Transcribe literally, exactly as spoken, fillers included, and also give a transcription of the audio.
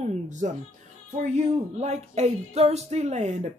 For you like a thirsty land.